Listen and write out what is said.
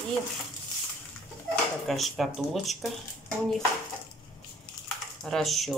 И такая шкатулочка у них. Расчет.